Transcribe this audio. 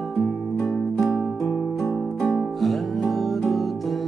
(no speech)